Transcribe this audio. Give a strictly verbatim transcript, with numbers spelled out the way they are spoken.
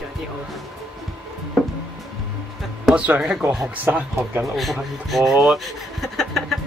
咗啲 open。我上一個學生學緊 open chord。